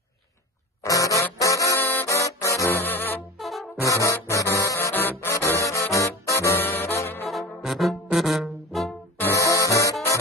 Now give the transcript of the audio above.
(no speech)